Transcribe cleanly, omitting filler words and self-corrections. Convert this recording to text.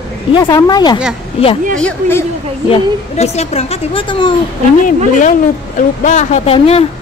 Iya sama ya? Ya. Iya. Ayo, ayo. Iya. Udah siap berangkat Ibu atau mau? Ini beliau lupa hotelnya.